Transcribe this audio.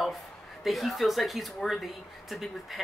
That he feels like he's worthy to be with Pen.